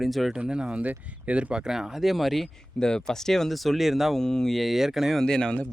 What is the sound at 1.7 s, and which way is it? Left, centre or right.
Speech, centre.